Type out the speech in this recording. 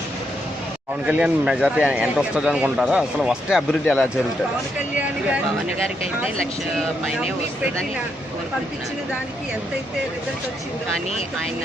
Pawan Kalyan majority ఎంత వస్తుంది అనుకుంటారో? అసలు వస్తే అభివృద్ధి ఎలా జరుగుతుంది? పవన్ గారికి అయితే 1,00,000 పైనే వస్తుందని కోరుకుంటున్నాను. దానికి ఎంతైతే రిజల్ట్ వచ్చిందో కానీ ఆయన.